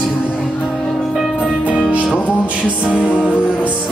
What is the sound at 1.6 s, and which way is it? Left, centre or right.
Music, right.